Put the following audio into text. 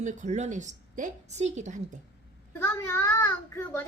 걸러냈을 때 쓰이기도 한대. 그러면 그 뭐지?